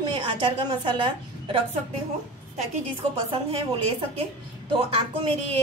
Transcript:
में अचार का मसाला रख सकते हो ताकि जिसको पसंद है वो ले सके। तो आपको मेरी ये